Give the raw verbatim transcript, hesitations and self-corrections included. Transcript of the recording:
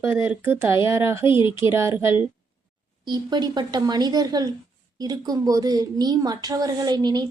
தயாராக இருக்கிறார்கள். இப்படிப்பட்ட மனிதர்கள் இருக்கும்போது நீ மற்றவர்களை நினைத்து.